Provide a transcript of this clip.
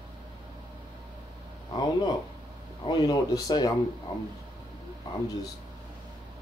I don't know. I don't even know what to say. I'm just.